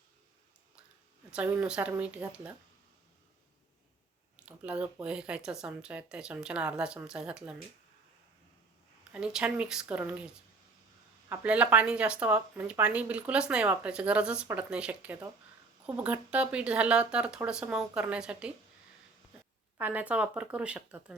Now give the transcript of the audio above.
चवीनुसार मीठ घातलं. आपला जो पोहे खायचा चमचा आहे त्या चमच्यानं अर्धा चमचा घातला मी आणि छान मिक्स करून घ्यायचं. आपल्याला पाणी जास्त म्हणजे पाणी बिलकुलच नाही वापरायचं, गरजच पडत नाही शक्यतो. खूप घट्ट पीठ झालं तर थोडंसं मऊ करण्यासाठी पाण्याचा वापर करू शकता तुम्ही.